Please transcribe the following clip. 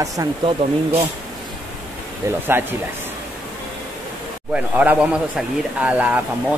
Santo Domingo de los Tsáchilas. Bueno, ahora vamos a salir a la famosa